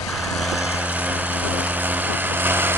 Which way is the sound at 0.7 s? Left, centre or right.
Right.